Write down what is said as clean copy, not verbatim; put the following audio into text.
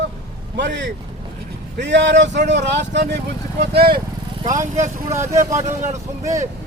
మరి టీఆర్ఎస్ రాష్ట్రాన్ని ముంచిపోతే కాంగ్రెస్ కూడా అదే బాటలు నడుస్తుంది.